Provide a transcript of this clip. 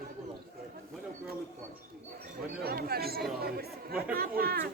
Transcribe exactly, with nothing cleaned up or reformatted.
Двора. Мене вкрали качку, мене гуску вкрали, мене курицю.